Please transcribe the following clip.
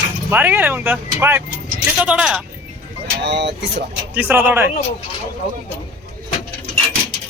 भारी गेले मग तर. काय किती तोडा आहे? तिसरा. तिसरा तोडा आहे.